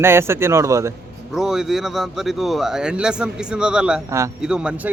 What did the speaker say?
ಇನ್ನ ಎಷ್ಟು ಸತಿ ನೋಡ್ಬೋದು? ಬ್ರೋ, ಇದು ಏನದ ಅಂತಾರೆ, ಇದು ಎಂಡ್ಲೆಸ್ ಅಂತ ಕಿಸಿಂದ ಅದಲ್ಲ. ಇದು ಮನುಷ್ಯ.